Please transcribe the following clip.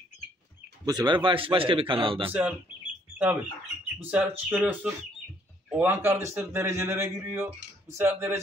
Bu sefer başka bir kanaldan. Bu sefer tabii. Bu sefer çıkarıyorsun. Oğlan kardeşleri derecelere giriyor. Bu sefer derece.